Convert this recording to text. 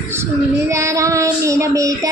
सोने जा रहा है मेरा बेटा।